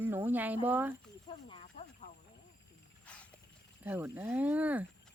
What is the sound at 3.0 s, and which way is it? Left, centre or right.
Wild animals, centre.